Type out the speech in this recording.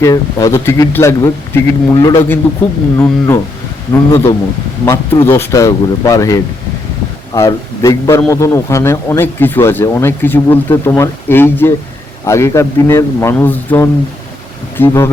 হয়তো টিকিট লাগবে, টিকিট মূল্যটাও কিন্তু খুব ন্যূনতম, মাত্র 10 টাকা করে পার হেড। আর দেখবার মতন ওখানে অনেক কিছু আছে। অনেক কিছু বলতে তোমার এই যে আগেকার দিনের মানুষজন কীভাবে।